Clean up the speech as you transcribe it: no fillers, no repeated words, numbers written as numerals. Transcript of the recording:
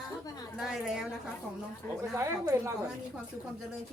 ได้แล้วนะคะ ของน้องปุ๊นะคะ ขอบคุณ ขอให้มีความสุขความเจริญ